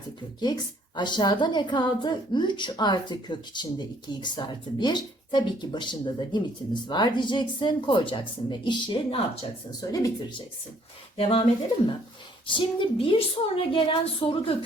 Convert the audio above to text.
Kök x. Aşağıda ne kaldı? 3 artı kök içinde 2x artı 1. Tabii ki başında da limitimiz var diyeceksin. Koyacaksın ve işi ne yapacaksın söyle, bitireceksin. Devam edelim mi? Şimdi bir sonra gelen soru da